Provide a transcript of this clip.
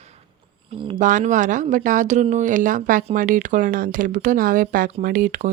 ಭಾನುವಾರ, ಬಟ್ ಆದ್ರೂ ಎಲ್ಲ ಪ್ಯಾಕ್ ಮಾಡಿ ಇಟ್ಕೊಳ್ಳೋಣ ಅಂತ ಹೇಳ್ಬಿಟ್ಟು ನಾವೇ ಪ್ಯಾಕ್ ಮಾಡಿ.